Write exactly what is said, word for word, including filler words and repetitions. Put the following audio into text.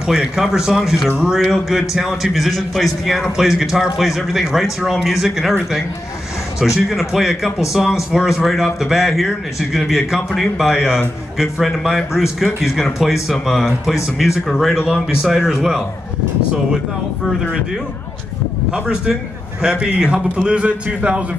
Play a cover song. She's a real good, talented musician, plays piano, plays guitar, plays everything, writes her own music and everything. So she's gonna play a couple songs for us right off the bat here, and she's gonna be accompanied by a good friend of mine, Bruce Cook. He's gonna play some, uh, play some music right along beside her as well. So without further ado, Hubbardston, happy Hubapalooza two thousand.